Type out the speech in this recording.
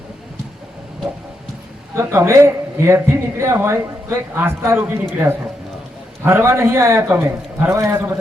તો તમે ઘેરથી નીકળ્યા હોય તો એક આસ્થા રૂપી નીકળ્યા છો. ફરવા નહીં આયા તમે, ફરવા આયા છો બધા.